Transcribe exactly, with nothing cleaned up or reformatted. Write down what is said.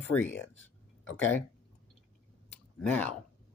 Friends. Okay? Now,